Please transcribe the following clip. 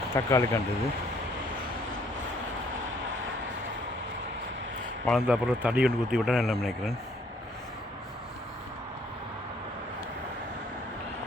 தக்காளி கண்டு வளர்ந்த அப்புறம் தடி ஒன்று குத்தி விட்டால் நல்லா நினைக்கிறேன்.